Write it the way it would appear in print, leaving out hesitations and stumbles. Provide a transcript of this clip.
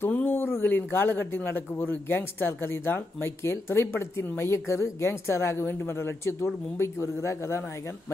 90களின் காலகட்டத்தில் நடக்கும் ஒரு கேங்ஸ்டார் கதைதான் மைக்கேல். திரைப்படத்தின் மையக்கரு கேங்ஸ்டாராக வேண்டும் என்ற லட்சியத்தோடு மும்பைக்கு வருகிறார் கதாநாயகன்.